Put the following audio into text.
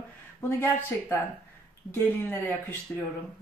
Bunu gerçekten gelinlere yakıştırıyorum.